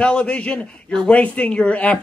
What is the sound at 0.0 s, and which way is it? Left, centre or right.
A woman's voice, centre.